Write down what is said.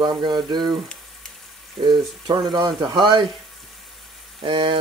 What I'm going to do is turn it on to high, and